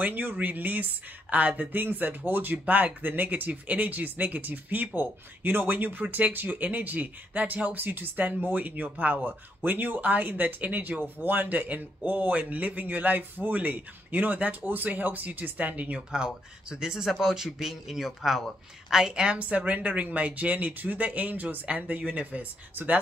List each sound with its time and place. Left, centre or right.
0.0 s speech: right
16.1 s speech: centre
19.3 s speech: right
22.8 s speech: right